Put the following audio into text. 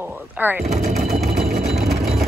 All right.